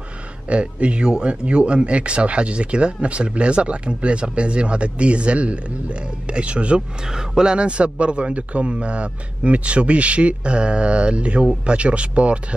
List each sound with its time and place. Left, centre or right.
0.5 s speech: right
7.1 s speech: right
7.5 s speech: right